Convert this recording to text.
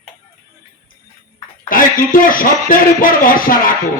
তাই দুটো শব্দের উপর ভরসা রাখুন।